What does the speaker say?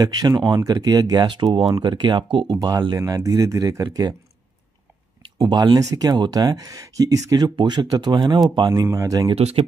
Induction on करके या gas stove on करके आपको उबाल लेना है धीरे धीरे करके। उबालने से क्या होता है कि इसके जो पोषक तत्व है ना वो पानी में आ जाएंगे, तो इसके